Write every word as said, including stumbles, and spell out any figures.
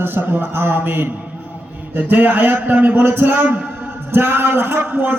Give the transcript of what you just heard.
সকলুন আমিন। যে আয়াতটা আমি বলেছিলাম, জাআল হক।